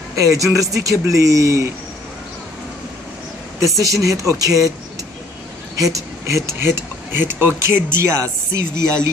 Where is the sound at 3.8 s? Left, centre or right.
Right.